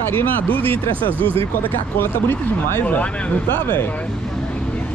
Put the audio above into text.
Ficaria na dúvida entre essas duas ali, por causa que a cola tá bonita demais, velho. Né? Não tá, velho?